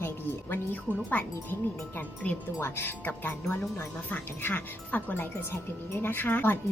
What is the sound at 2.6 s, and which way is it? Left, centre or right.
A woman's voice, left.